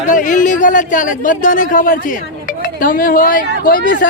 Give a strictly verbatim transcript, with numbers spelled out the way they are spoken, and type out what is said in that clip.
Illegal જ ચાલે છે, બધાને ખબર છે. તમે હોય કોઈ બી.